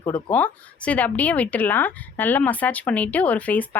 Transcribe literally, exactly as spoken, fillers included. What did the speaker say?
கொடுக்கும். ஸோ இதை அப்படியே விட்டுடலாம். நல்லா மசாஜ் பண்ணிவிட்டு ஒரு ஃபேஸ்.